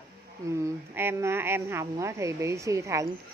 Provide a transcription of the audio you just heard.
Em Hồng thì bị suy thận.